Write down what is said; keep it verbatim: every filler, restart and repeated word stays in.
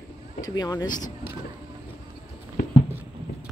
to be honest.